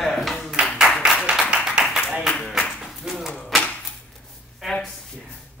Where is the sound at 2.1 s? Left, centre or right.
Centre.